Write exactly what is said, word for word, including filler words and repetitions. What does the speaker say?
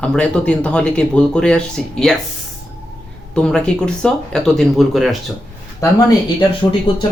আমরা এতদিন তাহলে কি ভুল করে আসছি? ইয়েস, তোমরা কি করছো? এতদিন ভুল করে আসছো। তার মানে এটার সঠিক উচ্চারণ।